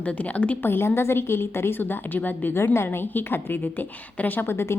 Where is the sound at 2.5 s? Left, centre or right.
Left.